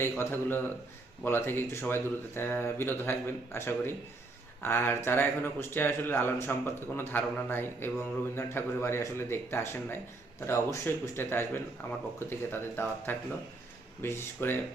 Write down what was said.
এই কথাগুলো বলা থেকে একটু সবাই বিরত থাকবেন আশা করি। আর যারা এখনো কুষ্টিয়া আসলে লালন সম্পর্কে কোনো ধারণা নাই এবং রবীন্দ্রনাথ ঠাকুরের বাড়ি আসলে দেখতে আসেন নাই, তারা অবশ্যই কুষ্টিয়াতে আসবেন। আমার পক্ষ থেকে তাদের দাওয়াত থাকলো। বিশেষ করে।